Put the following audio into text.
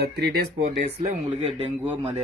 3 days 4 டேஸ்ல உங்களுக்கு டெங்குவோ malaria.